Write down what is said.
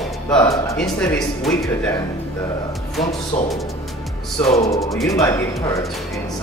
But instep is weaker than the front sole, so you might be hurt in